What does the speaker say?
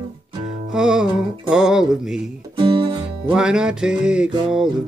Oh, all of me. Why not take all of